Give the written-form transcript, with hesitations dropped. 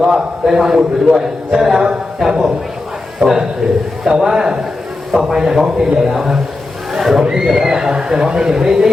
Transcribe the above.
ก็ได้ทำบุญไปด้วย ใช่แล้วครับผม โอเค แต่ว่าต่อไปอยากร้องเพลงเดี่ยวแล้วครับ ร้องเพลงเดี่ยวแล้วเหรอครับ อยากร้องเพลงเดี่ยวไม่